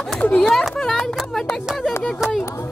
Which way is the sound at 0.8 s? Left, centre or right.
Centre.